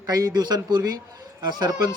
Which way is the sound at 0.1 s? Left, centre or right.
Right.